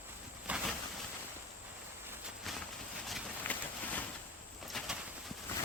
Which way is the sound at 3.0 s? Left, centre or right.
Centre.